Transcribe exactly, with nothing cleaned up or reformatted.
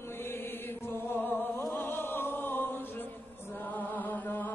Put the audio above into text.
Ми положим за.